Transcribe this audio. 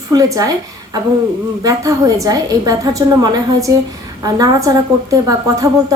ফুলে যায় এবং ব্যথা হয়ে যায়। এই ব্যথার জন্য মনে হয় যে নাড়াচাড়া করতে বা কথা বলতে।